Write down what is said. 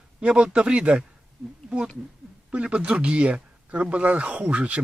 Не было Таврида, были бы другие, которые были хуже, чем.